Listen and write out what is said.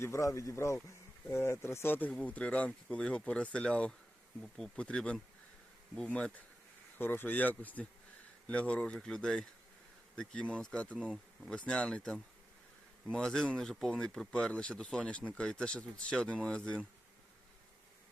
Відібрав, трисотих був три рамки, коли його переселяв, бо потрібен був мед хорошої якості для хороших людей. Такий, можна сказати, ну, весняний там. Магазин вони вже повний приперли ще до соняшника, і це ще тут ще один магазин.